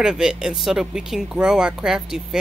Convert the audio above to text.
Of it, and so that we can grow our crafty